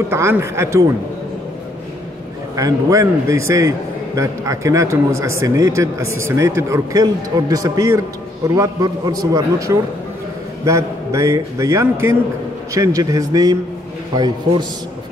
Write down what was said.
Tutankhaten. And when they say that Akhenaten was assassinated or killed or disappeared or what, but also we are not sure, that the young king changed his name by force.